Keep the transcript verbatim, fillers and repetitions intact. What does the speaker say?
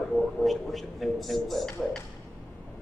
Worship, and they will split.